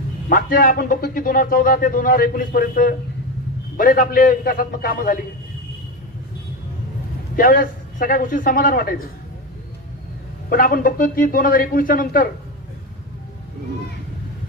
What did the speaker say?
मागच्या आपण बघतो की 2014 ते 2019 पर्यंत बरेच आपले विकासात्मक कामं झाली. त्यावेळेस सगळ्या गोष्टी समाधान वाटायचं. पण आपण बघतो की 2019च्या नंतर.